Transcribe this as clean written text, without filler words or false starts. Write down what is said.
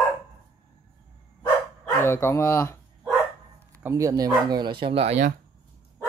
Giờ cắm điện này mọi người lại xem lại nhá.